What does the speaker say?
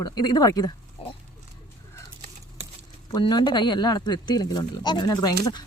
ഇത് പറിക്കിത്. പൊന്നോന്റെ കൈ എല്ലായിടത്തും എത്തിയില്ലെങ്കിലുണ്ടല്ലോ പൊന്നോനത് ഭയങ്കര.